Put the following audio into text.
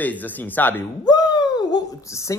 Vezes, assim, sabe? Sem